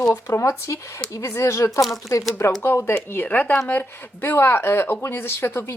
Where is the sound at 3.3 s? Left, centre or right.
Left.